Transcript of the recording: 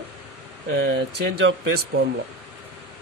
Change of phase formula.